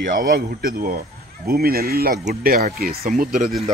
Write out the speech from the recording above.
ಯಾವಾಗ ಹುಟ್ಟಿದ್ವೋ ಭೂಮಿನೆಲ್ಲ ಗುಡ್ಡೆ ಹಾಕಿ ಸಮುದ್ರದಿಂದ.